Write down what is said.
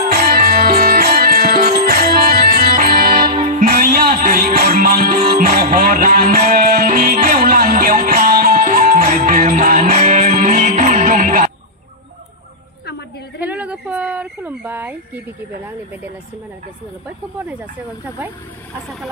Hello' लोगोफोर, खुलुमबाय। गिबि गिबियावनो आंनि बे देलासि मानार चेनेलाव बयखौबो बरनाय जासिहरनाय थाबाय। आसा खालाम।